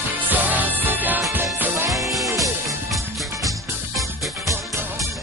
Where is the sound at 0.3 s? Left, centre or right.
Right.